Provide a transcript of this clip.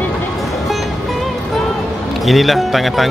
Inilah tangan-tangan.